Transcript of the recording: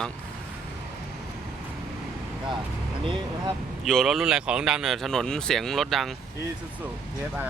ก็อันนี้นะครับ อยู่รถรุ่นอะไรของดังหน่อยถนนเสียงรถดัง Isuzu TFR.